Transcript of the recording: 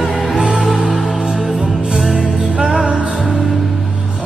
是风吹传奇。